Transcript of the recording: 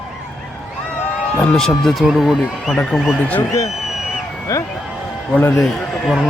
നല്ല ശബ്ദത്തോടു കൂടി പടക്കം പൊട്ടിച്ച് വളരെ വർണ്ണ.